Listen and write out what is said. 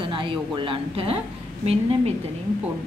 ලස්සනයි ඔයගොල්ලන්ට. මෙන්න මෙතනින්.